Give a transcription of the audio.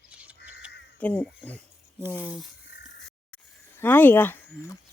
เป็น แม่ หาอีกอ่ะ